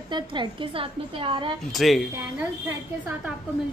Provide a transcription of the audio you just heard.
Thread के साथ में तैयार है जी, पैनल थ्रेड के साथ आपको मिल।